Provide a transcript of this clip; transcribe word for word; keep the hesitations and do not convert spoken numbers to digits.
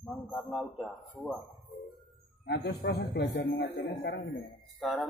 Memang karena udah tua. Nah, terus proses belajar mengajarnya sekarang gimana? Sekarang.